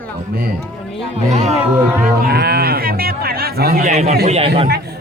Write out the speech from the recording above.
แม่ แม่อวยพร แม่ก่อน ผู้ใหญ่ก่อนผู้ใหญ่ก่อน